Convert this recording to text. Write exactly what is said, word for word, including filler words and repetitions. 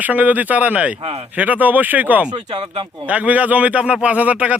সঙ্গে যদি চারা নেয়, হ্যাঁ। সেটা তো অবশ্যই কম। অবশ্যই চারার দাম কম। এক বিঘা জমিতে আপনার পাঁচ হাজার টাকা।